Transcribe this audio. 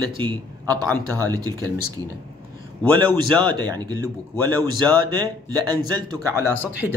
التي أطعمتها لتلك المسكينة. ولو زاد، يعني قل لأبوك، ولو زاد لأنزلتك على سطح.